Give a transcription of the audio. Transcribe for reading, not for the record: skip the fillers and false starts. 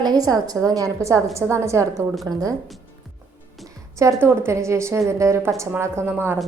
അല്ലെങ്കിൽ ചതച്ചതോ, ഞാനിപ്പോൾ ചതച്ചതാണ് ചേർത്ത് കൊടുക്കുന്നത്. ചേർത്ത് കൊടുത്തതിന് ശേഷം ഇതിന്റെ ഒരു പച്ചമണമൊക്കെ ഒന്ന് മാറുന്ന.